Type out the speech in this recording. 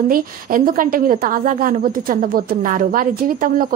ఎందుకంటే మీరు తాజాగా అనుభూతి చెందబోతున్నారు. వారి జీవితంలో.